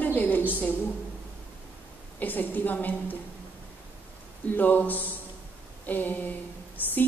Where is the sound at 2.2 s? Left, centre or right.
Left.